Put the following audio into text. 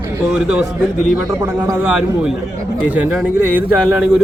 ഇപ്പോൾ ഒരു ദിവസത്തിൽ ദിലീപേട്ട പടം കാണാതെ ആരും പോവില്ല. ഏഷ്യാനെറ്റ് ആണെങ്കിൽ ഏത് ചാനലാണെങ്കിലും ഒരു